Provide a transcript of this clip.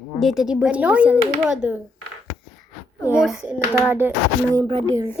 Dia tadi buat Annoying brother. Yeah, kita ada annoying brother.